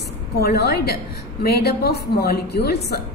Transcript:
Colloid made up of molecules.